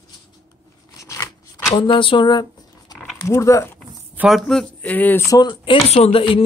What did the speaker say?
Ondan sonra burada farklı en sonda elini